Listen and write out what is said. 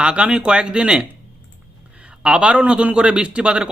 আগামী কয়েকদিনে আবারও নতুন করে বৃষ্টিপাতের।